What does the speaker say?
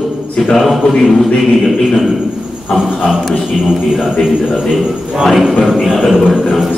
सितारों को भी रूह देंगे यकीनन, हम खाक नशीनों के इरादे भी जरा देख। माइक पर निहायत व एहतराम।